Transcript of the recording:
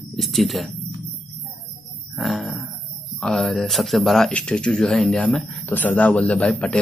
स्थित है। और सबसे बड़ा स्टेचू जो है इंडिया में तो सरदार वल्लभ भाई पटेल।